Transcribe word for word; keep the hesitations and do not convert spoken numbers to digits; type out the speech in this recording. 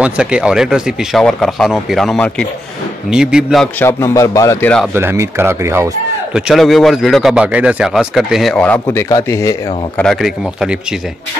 पहुंच सके। और एड्रेस है पेशावर कारखानों पिरानो market, new B block, shop number बारह तेरह, अब्दुल हमीद कराकरी हाउस। तो चलो व्यूवर्स, वीडियो का बाकायदा से आगाज़ करते हैं और आपको दिखाते हैं कराकरी की मुख्तलिफ चीज़ें।